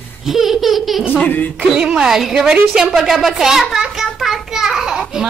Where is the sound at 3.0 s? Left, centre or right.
Centre.